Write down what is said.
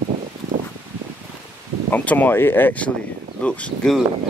I'm talking about it actually looks good, man.